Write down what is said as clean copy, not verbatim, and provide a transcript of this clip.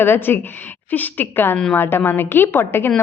కదా, ఫిష్ టిక్కా అనమాట. మనకి పొట్ట కింద.